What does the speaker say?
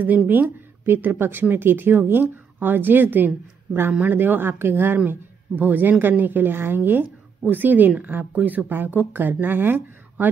दिन भी पितृपक्ष में तिथि होगी और जिस दिन ब्राह्मण देव आपके घर में भोजन करने के लिए आएंगे उसी दिन आपको इस उपाय को करना है। और।